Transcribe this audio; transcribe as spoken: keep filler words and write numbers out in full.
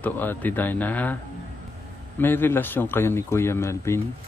To Ate Dinah, ha? May relasyon kayo ni Kuya Melvin?